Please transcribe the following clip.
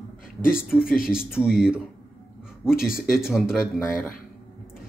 These two fish is €2, which is 800 naira.